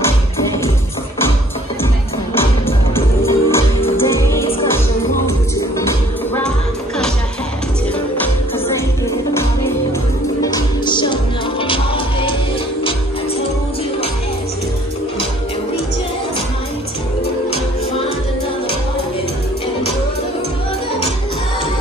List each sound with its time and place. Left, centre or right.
2.9 s music: centre
10.4 s music: centre